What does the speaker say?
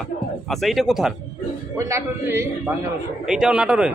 আচ্ছা, এইটা কোথার? এইটাও নাটোরের।